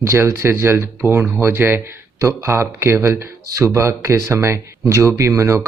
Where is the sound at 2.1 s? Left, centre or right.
Right.